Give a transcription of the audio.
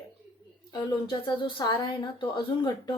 लोणच्याचा जो सार आहे ना तो अजून घट्ट.